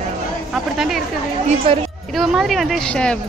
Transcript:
அப்படி தாண்டி இருக்குது. இப்போ இது ஒரு மாதிரி வந்து.